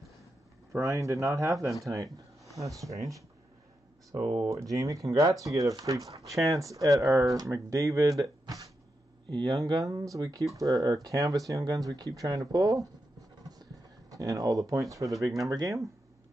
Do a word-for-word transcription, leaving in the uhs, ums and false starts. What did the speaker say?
Brian did not have them tonight. That's strange. So, Jamie, congrats. You get a free chance at our McDavid Young Guns. We keep our, our Canvas Young Guns we keep trying to pull. And all the points for the big number game.